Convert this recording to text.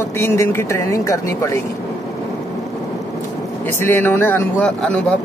3 दिन की ट्रेनिंग करनी पड़ेगी, इसलिए इन्होंने अनुभव।